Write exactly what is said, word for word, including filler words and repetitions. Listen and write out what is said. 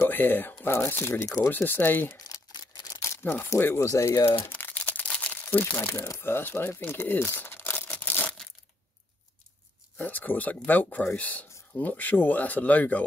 Got here. Wow, this is really cool. Is this a... No, I thought it was a uh, fridge magnet at first, but I don't think it is. That's cool. It's like Velcros. I'm not sure what that's a logo.